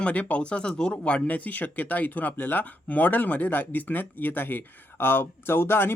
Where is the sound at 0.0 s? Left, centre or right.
Left.